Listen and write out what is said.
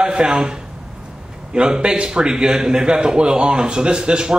I found, you know, it bakes pretty good, and they've got the oil on them, so this works.